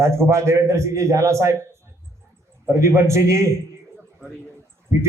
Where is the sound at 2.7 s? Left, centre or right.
Right.